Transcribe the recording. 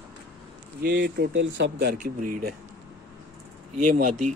ये टोटल सब घर की ब्रीड है। ये मादी।